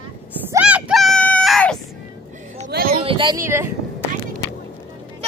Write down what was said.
Suckers! Literally, they need to.